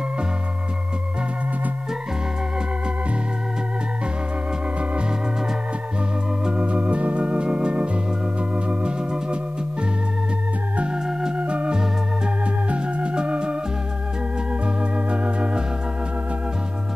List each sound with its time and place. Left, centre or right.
6.4 s organ: right
11.1 s organ: centre
11.3 s organ: right
14.8 s organ: right